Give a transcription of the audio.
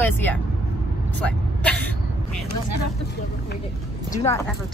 Yeah. Slay. Okay, let's get off the floor before we get. Do not ever.